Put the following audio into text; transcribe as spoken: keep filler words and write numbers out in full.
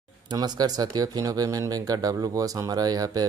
नमस्कार साथियों, Fino payment bank का डब्लू बॉस हमारा यहाँ पे।